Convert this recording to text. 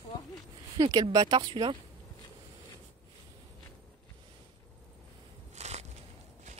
Quel bâtard celui-là.